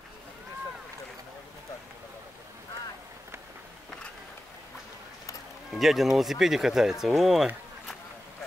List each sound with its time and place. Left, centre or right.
5.8 s speech: centre